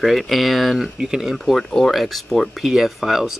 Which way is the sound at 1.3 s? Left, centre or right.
Centre.